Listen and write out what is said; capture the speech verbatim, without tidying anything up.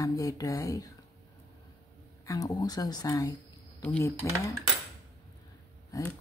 Về trễ, ăn uống sơ sài, tội nghiệp bé. Đấy.